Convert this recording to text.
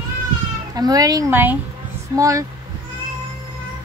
I'm wearing my small.